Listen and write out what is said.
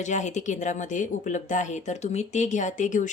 जे आहे ते केंद्रामध्ये उपलब्ध आहे, तर तुम्ही ते घ्या, ते घेऊ.